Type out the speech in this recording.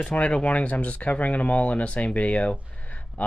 Tornado warnings, I'm just covering them all in the same video.